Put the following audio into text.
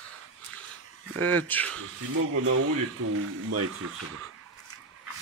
Neću. Jesi ti mogao na ulje tu majicu sebe?